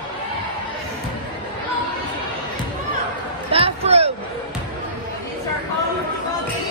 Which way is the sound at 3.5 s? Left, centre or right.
Centre.